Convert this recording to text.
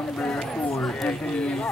Number 4, Anthony.